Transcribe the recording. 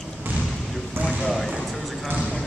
Your toes are kind of pointed.